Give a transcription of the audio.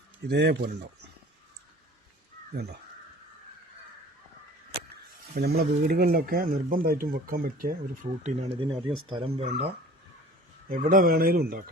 ഇതേപോലെ ഉണ്ടാവും. ഇതുണ്ടോ? അപ്പം നമ്മളെ വീടുകളിലൊക്കെ നിർബന്ധമായിട്ടും വെക്കാൻ പറ്റിയ ഒരു ഫ്രൂട്ടിനാണ്. ഇതിന് അധികം സ്ഥലം വേണ്ട, എവിടെ വേണേലും ഉണ്ടാക്കാം.